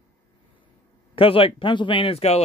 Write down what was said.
Because, like, Pennsylvania's got,